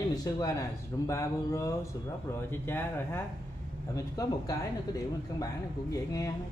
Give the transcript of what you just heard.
Mình sơ qua nè, rumba, bolero, rock rồi, cha cha rồi ha. Mình có một cái nữa, cái điệu mình căn bản này cũng dễ nghe.